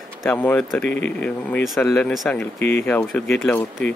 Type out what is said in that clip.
त्यामुळे तरी मी सल्ल्याने सांगेल की हे औषध घेतल्यावरती.